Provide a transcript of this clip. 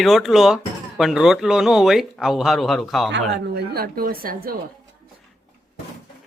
રોટલો પણ રોટલો ન હોય, આવું સારું સારું ખાવા મળે. ખાવાનું હોય, જો ઢોસા જો.